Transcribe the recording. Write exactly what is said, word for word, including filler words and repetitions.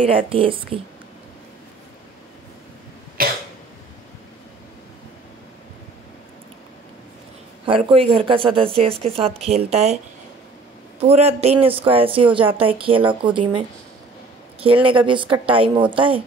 रहती है इसकी। हर कोई घर का सदस्य इसके साथ खेलता है। पूरा दिन इसको ऐसे हो जाता है खेला कूदी में। खेलने का भी इसका टाइम होता है।